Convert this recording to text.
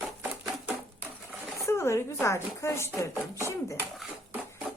Sıvıları güzelce karıştırdım. Şimdi